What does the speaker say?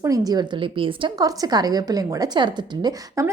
ഇഞ്ചി വെളുത്തുള്ളി പേസ്റ്റും കുറച്ച് കറിവേപ്പിലയും കൂടെ ചേർത്തിട്ടുണ്ട്. നമ്മൾ